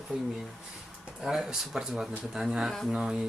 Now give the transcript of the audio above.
Po imieniu. Ale są bardzo ładne wydania, no i